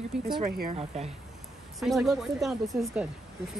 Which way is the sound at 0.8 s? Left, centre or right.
Right.